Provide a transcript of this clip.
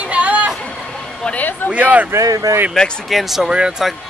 Por eso. We are very, very Mexican, so we're going to talk.